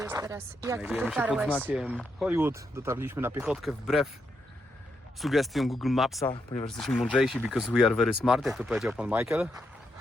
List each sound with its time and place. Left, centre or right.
0.0 s speech: centre
5.2 s speech: centre
6.3 s speech: centre
6.7 s speech: centre